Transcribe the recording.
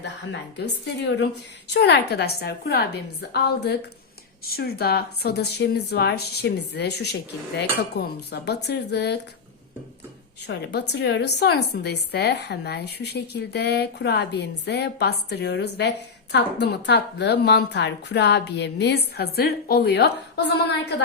Hemen gösteriyorum. Şöyle arkadaşlar, kurabiyemizi aldık. Şurada soda şişemiz var. Şişemizi şu şekilde kakaomuza batırdık. Şöyle batırıyoruz. Sonrasında ise hemen şu şekilde kurabiyemize bastırıyoruz ve tatlı mı tatlı mantar kurabiyemiz hazır oluyor. O zaman arkadaşlar.